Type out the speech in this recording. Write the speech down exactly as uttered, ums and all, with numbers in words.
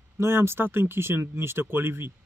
Noi am stat închiși în niște colivii.